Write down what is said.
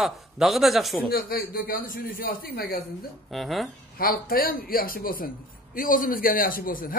Дагы да жакшы болот. Shunday do'konni shuning uchun ochdik, magazinni. Xalqqa ham yaxshi bo'lsin, и o'zimizga ham yaxshi bo'lsin.